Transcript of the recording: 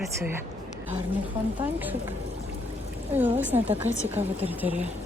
Працює. Гарний фонтанчик. І, власне, така цікава територія.